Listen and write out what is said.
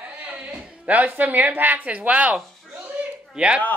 That was from your packs as well. Really? Yep.